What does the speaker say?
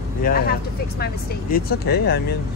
I have to fix my mistake. It's okay. I mean,